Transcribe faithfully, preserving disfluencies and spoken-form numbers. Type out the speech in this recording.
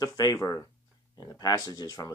the favor. And the passage is from